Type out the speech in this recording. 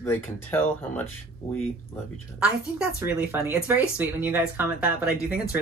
They can tell how much we love each other. I think that's really funny. It's very sweet when you guys comment that, but I do think it's